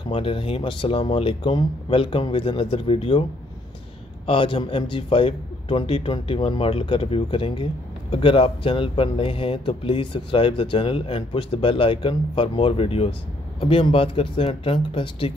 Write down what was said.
रहीम, अस्सलाम वालेकुम। Welcome with another video. आज हम MG5 2021 model का रिव्यू करेंगे। अगर आप चैनल पर नए हैं तो please subscribe the channel and push the bell icon for more videos. अभी हम बात करते हैं ट्रंक कैपेसिटी।